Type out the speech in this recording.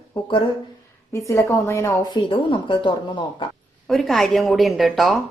Cooker വിസിലൊക്കെ ഒന്ന് ഞാൻ of ചെയ്തു. നമുക്കത് തുറന്ന് നോക്കാം. ഒരു കാര്യം കൂടി ഉണ്ട് കേട്ടോ.